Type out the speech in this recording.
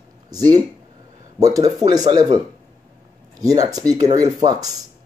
See? But to the fullest level, he not speaking real facts.